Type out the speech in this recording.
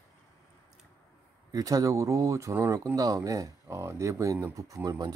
1차적으로 전원을 끈 다음에 내부에 있는 부품을 먼저.